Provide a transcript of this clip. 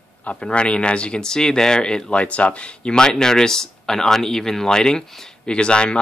Up and running, and as you can see there, it lights up. You might notice an uneven lighting because I'm